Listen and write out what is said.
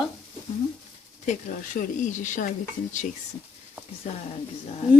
Hı hı. Tekrar şöyle iyice şerbetini çeksin. Güzel güzel.